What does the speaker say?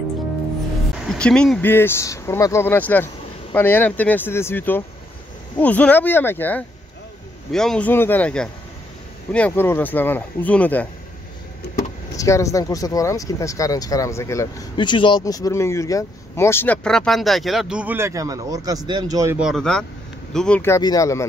2005, hurmatli obunachilar. Mana yana bitta Mercedes Vito. Bu uzun ha, bu ham aka. Bu ham uzunidan ekan. Buni ham ko'raverasizlar mana, uzunida. Ichkarisidan ko'rsatib yuboramiz, keyin tashqarini chiqaramiz akalar. 361 ming yurgan. Mashina propanda akalar, dubl ekan mana. Orqasida ham joyi boridan, dubl kabinali mana.